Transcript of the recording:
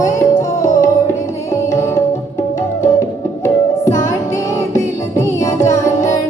कोई थोड़ नेईं। साढ़े दिल दियां जानन।